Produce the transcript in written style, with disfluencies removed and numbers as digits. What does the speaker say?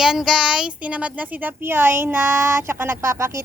Yan guys, tinamad na si Dapyoy na tsaka nagpapakita.